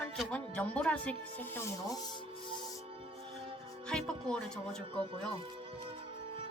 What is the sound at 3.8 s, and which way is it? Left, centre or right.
Speech, centre.